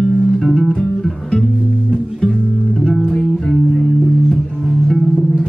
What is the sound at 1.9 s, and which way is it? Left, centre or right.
Music, left.